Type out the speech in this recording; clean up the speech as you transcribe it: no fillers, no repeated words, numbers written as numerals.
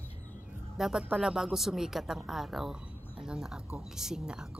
Dapat pala bago sumikat ang araw, ano na ako, gising na ako.